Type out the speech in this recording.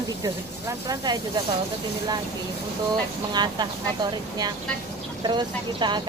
Pelan-pelan saya juga bawa ke sini lagi untuk mengasah motoriknya. Terus kita akan